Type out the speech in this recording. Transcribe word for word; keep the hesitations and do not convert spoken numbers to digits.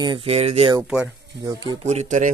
फेर दिया ऊपर, जो कि पूरी तरह।